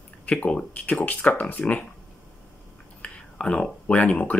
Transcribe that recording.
結構、結構きつかったんですよね。親にも車